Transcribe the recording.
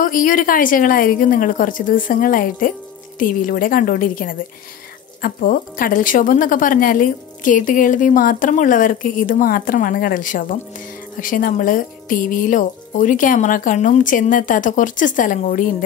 ഈ ഒരു കാഴ്ചകളായിരിക്കും നിങ്ങൾ കുറച്ച് ദിവസങ്ങളായിട്ട് TV-യിലൂടെ കണ്ടുകൊണ്ടിരിക്കുന്നത്. അപ്പോൾ കടൽക്ഷോഭം എന്നൊക്കെ പറഞ്ഞാൽ കേട്ട് കേൾവി മാത്രമുള്ളവർക്ക് ഇത് മാത്രമാണ് കടൽക്ഷോഭം. പക്ഷേ നമ്മൾ TV-യിലോ ഒരു ക്യാമറ കണ്ണും ചെന്നെത്താത്ത കുറച്ച് സ്ഥലം കൂടിയുണ്ട്.